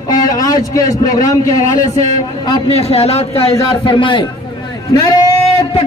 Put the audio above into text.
और आज के इस प्रोग्राम के हवाले से अपने ख्यालात का इजहार फरमाएं। नारे।